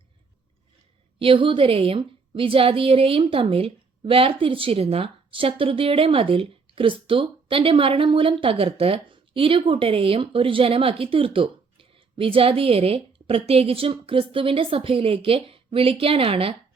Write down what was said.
യഹൂദരെയും വിജാതീയരെയും തമ്മിൽ വേർതിരിച്ചിരുന്ന ശത്രുതയുടെ മതിൽ ക്രിസ്തു തന്റെ മരണം മൂലം തകർത്ത് ഇരുകൂട്ടരെയും ഒരു ജനമാക്കി തീർത്തു. വിജാതീയരെ പ്രത്യേകിച്ചും ക്രിസ്തുവിന്റെ സഭയിലേക്ക് വിളിക്കാനാണ്.